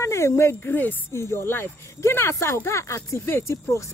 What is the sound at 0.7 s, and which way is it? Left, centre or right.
Speech, left.